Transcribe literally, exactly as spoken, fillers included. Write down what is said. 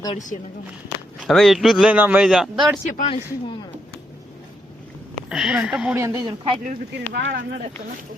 દળશે ને ગમે. હવે એટલું જ લઈને આમ વહી જા. દળશે પાણી સિંહ હમણાં. પૂરણ ટપોડિયાને દઈ દે, ખાટલી ઊભી કરીને વાળા નડે તો.